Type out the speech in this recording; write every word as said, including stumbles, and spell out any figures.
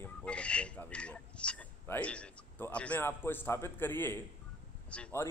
वो रखते हैं काबिलियत, राइट? तो अपने आप को स्थापित करिए और।